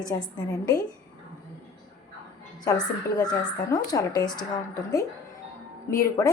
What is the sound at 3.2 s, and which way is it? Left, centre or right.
Speech, centre.